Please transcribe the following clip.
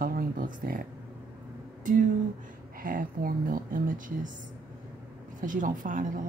Coloring books that do have more male images because you don't find it a